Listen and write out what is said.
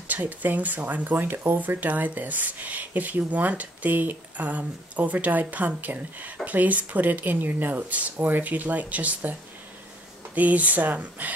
Type thing, so I'm going to over dye this. If you want the overdyed pumpkin, please put it in your notes, or if you'd like just these